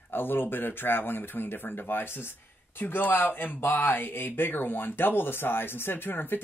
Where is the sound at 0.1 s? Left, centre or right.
Left.